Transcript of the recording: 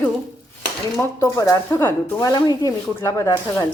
घेऊ आणि मग तो पदार्थ घालू. तुम्हाला माहिती आहे मी कुठला पदार्थ घालते.